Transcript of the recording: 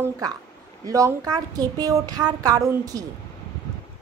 লঙ্কার কেঁপে ওঠার কারণ কি?